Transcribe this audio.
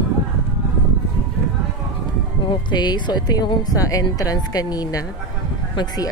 Okay, so ito yung sa entrance kanina. Mag-CR.